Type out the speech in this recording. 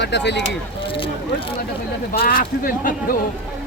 চলে কি? ওই পোলাটা চলে যাচ্ছে, বাস চলে যাচ্ছে ও।